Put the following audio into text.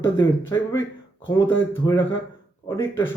দেবেন, স্বাভাবিকভাবেই ক্ষমতায় ধরে রাখা অনেকটা।